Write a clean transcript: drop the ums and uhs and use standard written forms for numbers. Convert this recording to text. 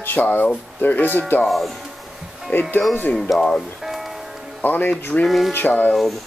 Child there is a dog, a dozing dog, on a dreaming child.